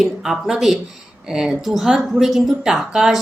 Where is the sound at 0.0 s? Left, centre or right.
Centre.